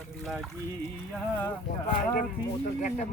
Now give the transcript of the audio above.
লাগিয়া।